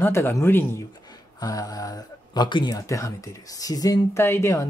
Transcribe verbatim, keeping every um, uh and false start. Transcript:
なたが無理にあ枠に当てはめてる。自然体では。